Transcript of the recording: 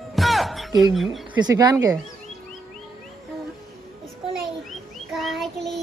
कि किसी फैन के? इसको नहीं कहा है के लिए।